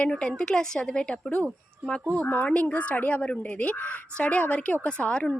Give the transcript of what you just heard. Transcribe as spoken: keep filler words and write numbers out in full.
నేను tenth class చదివేటప్పుడు మాకు morning study hour ఉండేది. స్టడీ అవర్కి ఒక సార్.